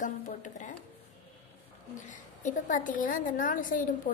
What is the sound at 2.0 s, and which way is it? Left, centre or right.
Speech, left.